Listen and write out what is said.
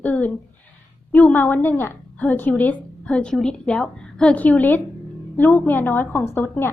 อื่นๆ อยู่มาวันหนึ่งอ่ะเฮอร์คิวลิสเฮอร์คิวลิสอีกแล้วเฮอร์คิวลิสลูกเมียน้อยของซุสเนี่ย